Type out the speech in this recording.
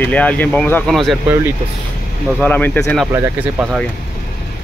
Dile a alguien, vamos a conocer pueblitos. No solamente es en la playa que se pasa bien.